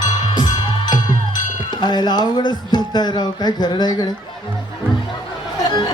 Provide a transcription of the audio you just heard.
आयला अवघडच धंदा आहे राव, काय खरं नाही कडे.